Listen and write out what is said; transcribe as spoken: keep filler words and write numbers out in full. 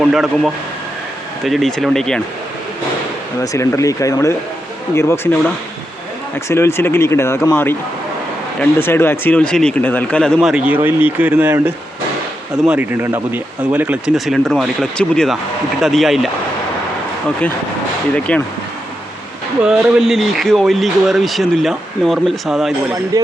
കൊണ്ടു നടക്കുമ്പോൾ, പ്രത്യേകിച്ച് ഡീസൽ വണ്ടിയൊക്കെയാണ്. അത് സിലിണ്ടർ ലീക്കായി. നമ്മൾ ഗിയർ ബോക്സിന്റെ അവിടെ ആക്സിൽ ഓയിൽസിലൊക്കെ ലീക്ക് ഉണ്ടായിരുന്നു, അതൊക്കെ മാറി. രണ്ട് സൈഡും ആക്സിൽ ഓയിൽസിൽ ലീക്ക് ഉണ്ടായിരുന്നു, തൽക്കാലം അത് മാറി. Gear oil leak വരുന്നതായതുകൊണ്ട് അത് മാറിയിട്ടുണ്ട് കണ്ടോ പുതിയ. അതുപോലെ ക്ലച്ചിന്റെ സിലിണ്ടർ മാറി, ക്ലച്ച് പുതിയതാണ്, ഇട്ടിട്ട് അധികമായില്ല. ഓക്കെ, ഇതൊക്കെയാണ്. വേറെ വലിയ leak, oil leak വേറെ വിഷയമൊന്നുമില്ല, നോർമൽ സാധാ ഇതുപോലെ. വണ്ടി.